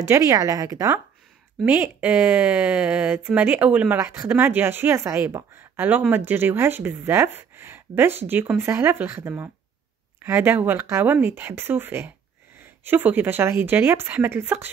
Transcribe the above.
جارية على هكذا، mais تما لي أول مرة راح تخدمها تجيها شوية صعيبة، alors ما تجريوهاش بزاف باش تجيكم سهلة في الخدمة. هذا هو القوام اللي تحبسوا فيه. شوفوا كيفاش راهي جارية بصح ما تلصقش.